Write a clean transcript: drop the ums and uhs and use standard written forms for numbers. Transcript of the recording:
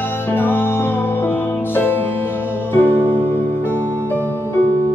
Long to know.